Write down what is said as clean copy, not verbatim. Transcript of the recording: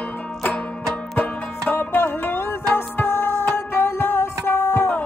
بهلول دستا دلاسا.